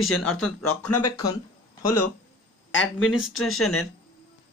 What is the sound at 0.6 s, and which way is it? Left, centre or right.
Speech, left.